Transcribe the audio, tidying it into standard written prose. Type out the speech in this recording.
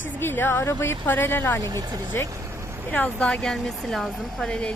Çizgiyle arabayı paralel hale getirecek. Biraz daha gelmesi lazım. Paralel.